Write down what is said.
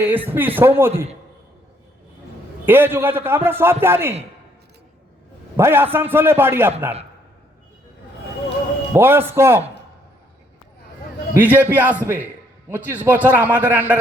SP Soumyadip এ যোগাযোগ, আমরা সব জানি ভাই। আসানসোলে বাড়ি আপনার, বয়স কম, বিজেপি আসবে, 25 বছর আমাদের আন্ডারে।